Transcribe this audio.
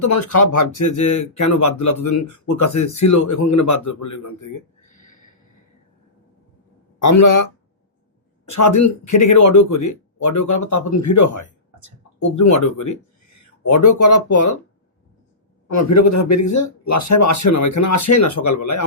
তো মানুষ খারাপ ভাবছে যে কেন বাদ দিল, এতদিন ওর কাছে ছিল, এখন কেন বাদ দিল পল্লীগ্রাম থেকে। আমরা সারাদিন খেটে খেটে অডিও করি, অডিও করার পর তারপর ভিডিও হয়। আচ্ছা। অগ্রিম অডিও করি, অডিও করার পর আমার ভিডিও করতে বেরিয়ে গেছে, লাশ সাহেব আসে না, এখানে আসেই না সকালবেলায়।